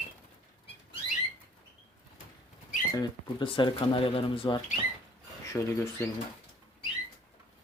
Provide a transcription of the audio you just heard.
Evet, burada sarı kanaryalarımız var. Şöyle gösterelim.